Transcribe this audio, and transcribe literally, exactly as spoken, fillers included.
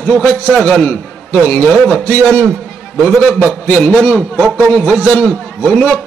Du khách xa gần tưởng nhớ và tri ân đối với các bậc tiền nhân có công với dân, với nước.